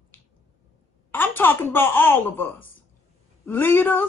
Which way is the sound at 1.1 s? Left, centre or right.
Centre.